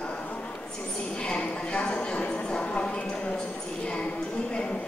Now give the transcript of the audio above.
14 แห่งนะคะสถานศึกษาพอเพียงจำนวน 14 แห่งที่เป็น